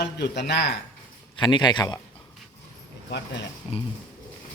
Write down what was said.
อยู่แต่หน้า คันนี้ใครขับอ่ะ ไอ้ก๊อตนี่แหละ อืม